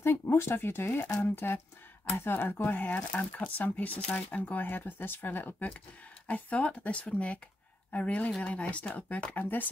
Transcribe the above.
I think most of you do, and I thought I'd go ahead and cut some pieces out and go ahead with this for a little book. I thought this would make a really, really nice little book, and this